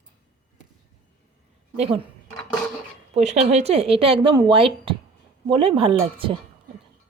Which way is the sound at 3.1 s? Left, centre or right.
Right.